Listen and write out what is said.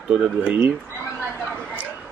Toda do Rio.